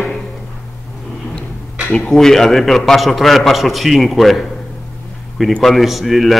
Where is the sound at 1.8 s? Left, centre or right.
Centre.